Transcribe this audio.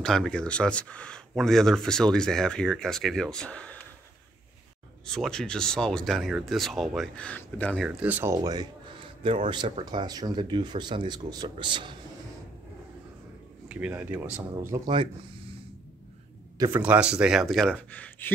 Time together. So that's one of the other facilities they have here at Cascade Hills. So what you just saw was down here at this hallway, but down here at this hallway, there are separate classrooms they do for Sunday school service. Give you an idea what some of those look like. Different classes they have. They got a